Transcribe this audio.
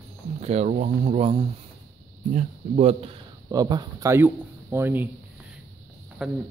Kayak ruang-ruangnya buat apa? Kayu. Oh ini kan.